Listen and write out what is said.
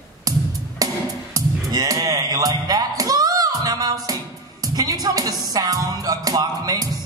Yeah, you like that? Now, Mousy, can you tell me the sound a clock makes?